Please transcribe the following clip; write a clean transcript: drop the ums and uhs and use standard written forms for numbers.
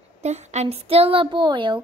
I'm still a boy.